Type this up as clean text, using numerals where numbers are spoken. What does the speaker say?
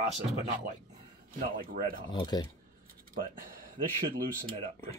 Process, but not like red hot. Okay. But this should loosen it up pretty.